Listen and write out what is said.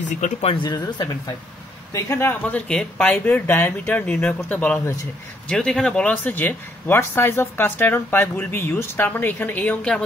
Is equal to 0.0075। তো এখানে আমাদেরকে পাইপের ডায়ামিটার নির্ণয় করতে বলা হয়েছে। যেহেতু এখানে বলা আছে যে what size of cast iron pipe will be used, তার মানে এখানে এই অঙ্কে আমাদের।